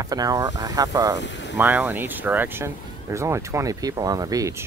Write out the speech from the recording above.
An hour, a half a mile in each direction. There's only 20 people on the beach.